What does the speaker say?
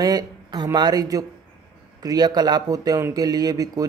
हमारे जो क्रियाकलाप होते हैं उनके लिए भी कोई।